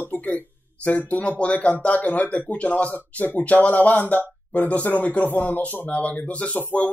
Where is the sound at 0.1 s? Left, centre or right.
Left.